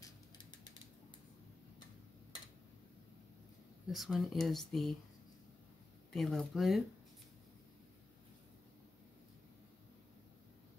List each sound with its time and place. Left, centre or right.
0.0 s mechanisms: centre
3.9 s speech: centre
6.1 s speech: centre